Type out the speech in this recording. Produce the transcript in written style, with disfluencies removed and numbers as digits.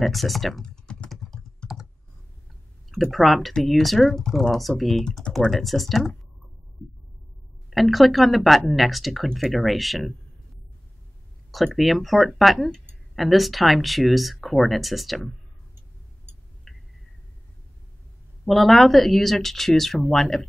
System. The prompt to the user will also be coordinate system. And click on the button next to configuration. Click the import button and this time choose coordinate system. We'll allow the user to choose from one of